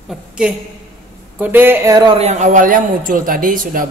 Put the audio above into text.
Oke, kode error yang awalnya muncul tadi sudah